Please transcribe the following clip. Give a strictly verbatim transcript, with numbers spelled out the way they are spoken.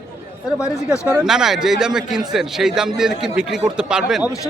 এটা বাইরে জিজ্ঞেস করেন। না না, যেই দামে কিনছেন সেই দাম দিয়ে কি বিক্রি করতে পারবেন? অবশ্যই।